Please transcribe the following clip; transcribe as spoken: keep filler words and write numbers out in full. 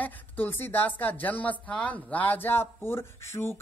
तुलसीदास का जन्म स्थान राजापुर।